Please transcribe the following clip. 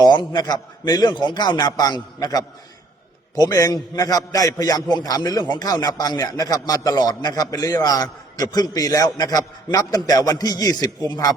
องนะครับในเรื่องของข้าวนาปังนะครับ ผมเองนะครับได้พยายามทวงถามในเรื่องของข้าวนาปังเนี่ยนะครับมาตลอดนะครับเป็นระยะเวลาเกือบครึ่งปีแล้วนะครับนับตั้งแต่วันที่ 20 กุมภา